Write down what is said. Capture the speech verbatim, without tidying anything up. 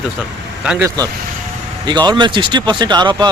Sir ಕಾಂಗ್ರೆಸ್ನವ್ರು. ಈಗ ಅವ್ರ ಮೇಲೆ ಸಿಕ್ಸ್ಟಿ ಪರ್ಸೆಂಟ್ ಆರೋಪ.